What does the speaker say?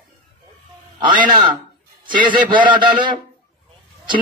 ఆయన చేసే పోరాటాలు.